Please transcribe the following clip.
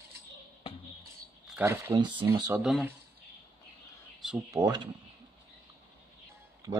O cara ficou em cima só dando suporte, mano. Bora.